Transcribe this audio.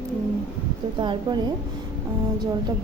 তো তারপরে জলটা।